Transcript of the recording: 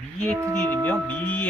미의 트릴이며 미의.